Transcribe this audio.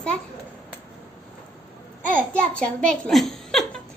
Evet, yapacağım. Bekle.